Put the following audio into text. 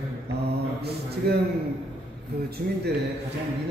지금 그 주민들의 가장